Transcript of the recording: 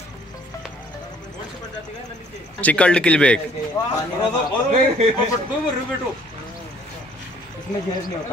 चिकल्ड किलबेक। इसमें जहर नहीं होता।